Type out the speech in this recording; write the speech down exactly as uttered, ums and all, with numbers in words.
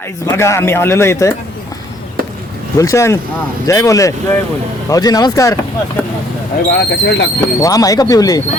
बघा, आम्ही आलेलो इथे. गुलशन, जय बोले. जय बोले. भाऊजी, नमस्कार. अरे बाळा, कशाला टाकतोय? वाम आहे का पिवली?